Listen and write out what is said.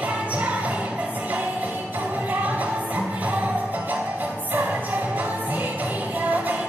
चाहे बस यही पूरा हो सपना, 100 जन्मों से किया।